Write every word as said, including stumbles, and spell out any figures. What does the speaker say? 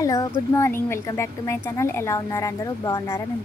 Hello, good morning, welcome back to my channel. ఎలా ఉన్నారు అందరూ? బాగున్నారా? మేము.